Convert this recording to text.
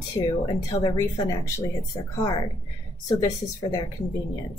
To until their refund actually hits their card. So this is for their convenience.